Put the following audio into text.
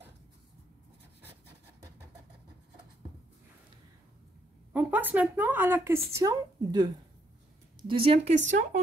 On passe maintenant à la question 2. Deuxième question, on